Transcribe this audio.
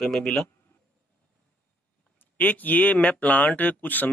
में मिला। एक ये मैं प्लांट कुछ समय।